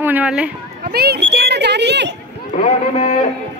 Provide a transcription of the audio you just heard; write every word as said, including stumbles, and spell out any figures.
होने वाले। अभी क्या जा रही है।